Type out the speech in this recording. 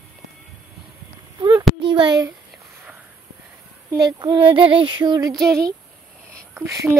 পুরো টুনি বাইল। দেখুন ওদের সূর্যেরই খুব সুন্দর।